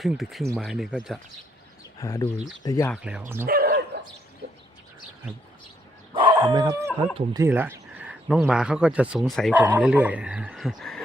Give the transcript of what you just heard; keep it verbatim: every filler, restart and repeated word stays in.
ครึ่งตึกครึ่งไม้เนี่ยก็จะ หาดูได้ยากแล้วเนาะ ครับ เห็นไหมครับเขาถมที่แล้ว น้องหมาเขาก็จะสงสัยผมเรื่อยๆ